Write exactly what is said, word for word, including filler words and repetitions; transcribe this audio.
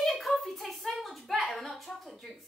Tea and coffee taste so much better when hot chocolate drinks.